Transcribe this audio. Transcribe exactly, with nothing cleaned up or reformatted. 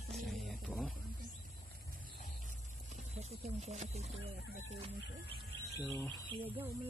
So ayan po. So.